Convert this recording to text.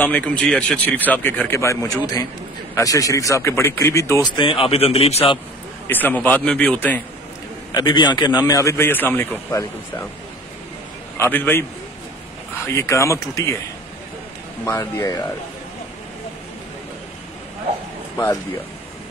अस्सलाम जी, अरशद शरीफ साहब के घर के बाहर मौजूद हैं। अरशद शरीफ साहब के बड़े करीबी दोस्त हैं आबिद अंदलीब साहब, इस्लामाबाद में भी होते हैं, अभी भी आंखें नम है। आबिद भाई अस्सलाम वालेकुम। वालेकुम सलाम। आबिद भाई, ये क़यामत टूटी है। मार दिया यार, मार दिया।